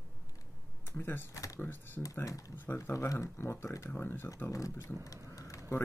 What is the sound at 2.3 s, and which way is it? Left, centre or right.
Speech, left.